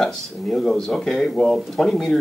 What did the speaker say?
And Neil goes, okay, well, 20 meters.